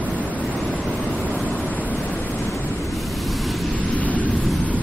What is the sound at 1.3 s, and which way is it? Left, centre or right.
Waves, left.